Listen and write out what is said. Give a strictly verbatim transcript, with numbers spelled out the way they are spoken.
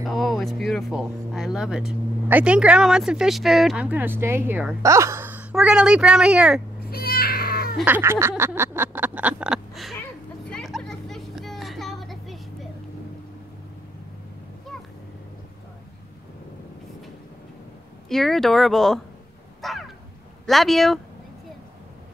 Oh, it's beautiful. I love it. I think Grandma wants some fish food. I'm gonna stay here. Oh, we're gonna leave Grandma here. I'm trying to, I'm trying to put the fish food on top of the fish food. Yes. You're adorable. Love you. Me too.